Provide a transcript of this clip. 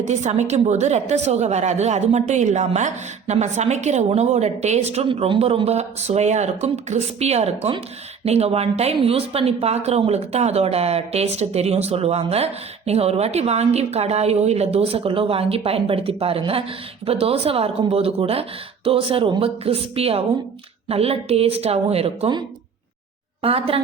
சமைக்கும்போது ரத்த சோகை வராது. அது மட்டும் இல்லாமல் நம்ம சமைக்கிற உணவோட டேஸ்ட்டும் ரொம்ப ரொம்ப சுவையாக இருக்கும், கிறிஸ்பியாக இருக்கும். நீங்கள் one time use பண்ணி பார்க்குறவங்களுக்கு தான் அதோட டேஸ்ட்டு தெரியும் சொல்லுவாங்க. நீங்கள் ஒரு வாட்டி வாங்கி கடாயோ இல்லை தோசைக்கல்லோ வாங்கி பயன்படுத்தி பாருங்கள். இப்போ தோசை வார்க்கும் போது கூட தோசை ரொம்ப கிறிஸ்பியாகவும் நல்ல டேஸ்ட்டாகவும் இருக்கும். பாத்திரம்.